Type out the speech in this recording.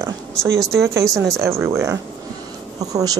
So your staircasing is everywhere across your